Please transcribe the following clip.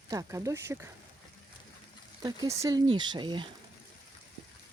Так, а дощик таки сильнішає.